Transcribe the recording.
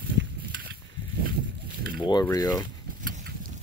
Good boy, Rio.